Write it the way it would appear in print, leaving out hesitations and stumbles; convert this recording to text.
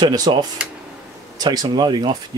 Turn this off, take some loading off.